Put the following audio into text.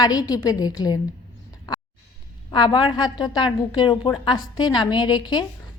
নাড়ি টিপে দেখলেন। আবার হাতটা তার বুকের ওপর আস্তে নামিয়ে রেখে।